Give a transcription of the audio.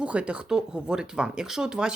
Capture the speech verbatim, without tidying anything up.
Слухайте, хто говорить вам. Якщо от ваші